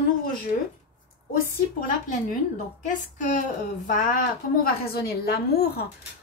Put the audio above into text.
Nouveau jeu, aussi pour la pleine lune. Donc, comment va résonner l'amour?